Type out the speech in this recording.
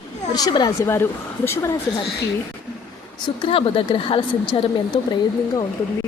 వృషభ రాశి వారు. వృషభ రాశి వారికి శుక్ర బుధ గ్రహాల సంచారం ఎంతో ప్రయోజనంగా ఉంటుంది.